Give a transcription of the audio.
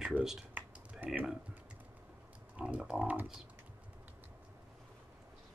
Interest payment on the bonds.